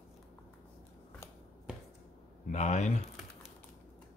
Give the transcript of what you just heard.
9.